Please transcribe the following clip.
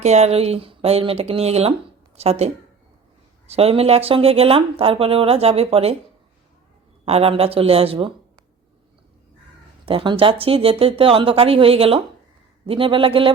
আর ওই ভাইয়ের মেয়েটাকে নিয়ে গেলাম সাথে, সবাই মিলে একসঙ্গে গেলাম। তারপরে ওরা যাবে পরে, আর আমরা চলে আসব। তো এখন যাচ্ছি, যেতে যেতে অন্ধকারই হয়ে গেল। দিনের বেলা গেলে।